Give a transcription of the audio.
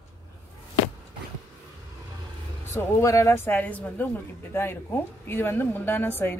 So ஓவராலாக சாரீஸ் வந்து உங்களுக்கு இப்படி தான் இருக்கும். இது வந்து முந்தான சைடு.